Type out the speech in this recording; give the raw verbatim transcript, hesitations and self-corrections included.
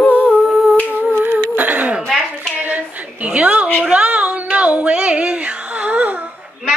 Mashed potatoes. You don't know it.